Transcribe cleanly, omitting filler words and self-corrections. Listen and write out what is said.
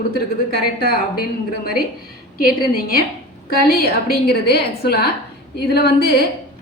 கொடுத்துருக்குது கரெக்டாக அப்படிங்கிற மாதிரி கேட்டிருந்தீங்க. களி அப்படிங்கிறது ஆக்சுவலாக இதில் வந்து